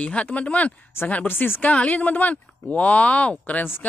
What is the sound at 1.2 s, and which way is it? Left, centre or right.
Speech, left.